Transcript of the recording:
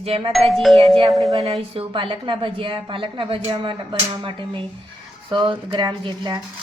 જય માતાજી. આજે આપણે બનાવીશું પાલકના ભજીયા. પાલકના ભજીયા બનાવવા માટે મેં 100 ગ્રામ જેટલા